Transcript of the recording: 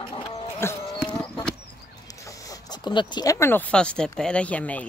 Het is ook omdat ik die emmer nog vast heb, hè, dat jij mee.